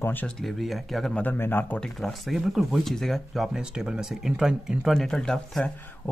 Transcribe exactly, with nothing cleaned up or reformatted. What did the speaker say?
Conscious delivery है कि अगर मदर में नारकोटिक ड्रग्स है, ये बिल्कुल वही चीज़ें है जो आपने इस टेबल में से intra intranatal death है।